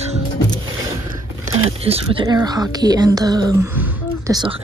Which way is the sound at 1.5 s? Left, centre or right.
Centre.